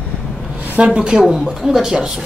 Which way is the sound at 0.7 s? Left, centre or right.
Right.